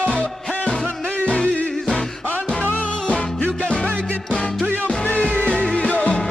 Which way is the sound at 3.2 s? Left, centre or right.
Left.